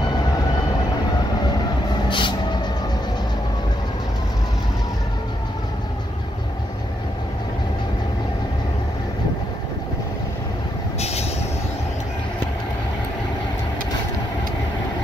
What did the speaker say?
(no speech)